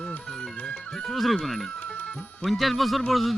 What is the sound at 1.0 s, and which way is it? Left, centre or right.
Speech, centre.